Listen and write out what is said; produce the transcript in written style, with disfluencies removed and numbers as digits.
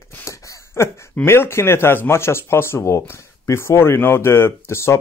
Milking it as much as possible before, you know, the sub.